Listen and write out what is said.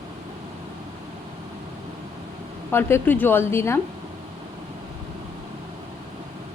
অল্প একটু জল দিলাম।